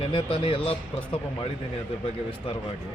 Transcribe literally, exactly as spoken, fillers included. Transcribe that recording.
ನಿನ್ನೆ ತಾನೇ ಎಲ್ಲ ಪ್ರಸ್ತಾಪ ಮಾಡಿದ್ದೀನಿ ಅದ್ರ ಬಗ್ಗೆ ವಿಸ್ತಾರವಾಗಿ.